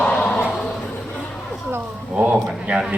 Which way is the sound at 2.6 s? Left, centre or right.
Centre.